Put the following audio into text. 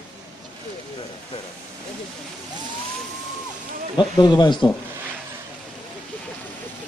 No, drodzy Państwo.